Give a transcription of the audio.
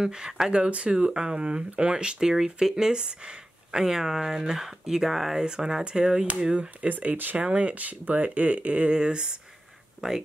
I go to Orangetheory Fitness, and you guys, when I tell you it's a challenge, but it is like